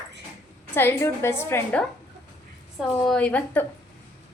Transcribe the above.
Childhood best friend. So ಇವತ್ತು.